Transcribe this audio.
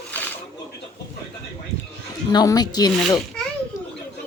นมไม่กินนะลูก